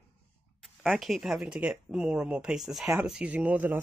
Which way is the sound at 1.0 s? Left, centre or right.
Centre.